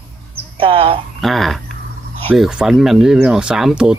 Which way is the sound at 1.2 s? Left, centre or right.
Centre.